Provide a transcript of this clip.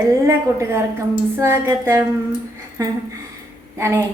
എല്ലാ കൂട്ടുകാർക്കും സ്വാഗതം. ഞാനേ